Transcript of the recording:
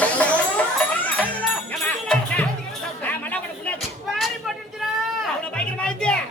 ஏம்மா, மல்லாக்கோட்டை புண்ணாக்கு. வாரி போட்டுடுச்சுடா. அவ்வளவு பயங்கரமா இருக்கு.